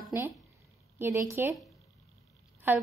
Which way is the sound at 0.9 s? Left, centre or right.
Centre.